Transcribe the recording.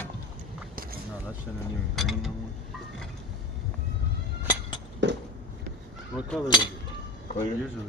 No, that shit ain't even green no more. What color is it? Clear. Usually.